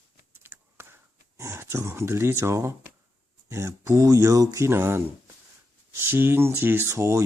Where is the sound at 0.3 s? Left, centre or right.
Right.